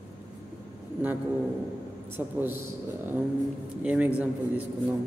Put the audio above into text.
నాకు సపోజ్ ఏం ఎగ్జాంపుల్ తీసుకుందాం.